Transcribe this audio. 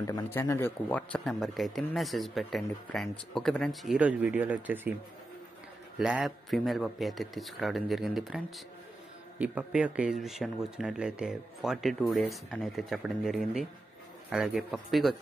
మన ఛానల్ యొక్క వాట్సాప్ నెంబర్కి అయితే మెసేజ్ పెట్టండి friends. Okay friends, ఈరోజు వీడియోలో వచ్చేసి ల్యాబ్ ఫీమేల్ పప్పి అయితే తీసుకురావడం జరిగింది ఫ్రెండ్స్. ఈ పప్పి యొక్క ఏజ్ విషయానికి వచ్చినట్లయితే 42 డేస్ అని అయితే చెప్పడం జరిగింది. అలాగే పప్పీకి.